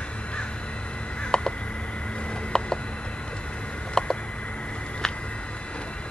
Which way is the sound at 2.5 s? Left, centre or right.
Centre.